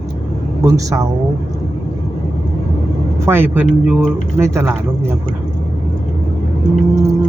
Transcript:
เบิ่งเสาไฟเพิ่นอยู่ในตลาดบ่เป็นหยังพุ้นน่ะ